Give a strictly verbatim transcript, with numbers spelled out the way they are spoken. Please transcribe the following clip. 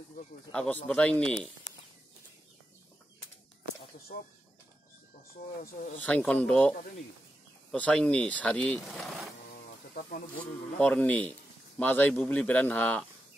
August badaini saingkhondo basain ni sari horni Majai bubli beran ha.